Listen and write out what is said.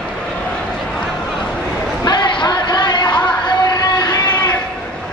مش هتلاقي حق الرغيف.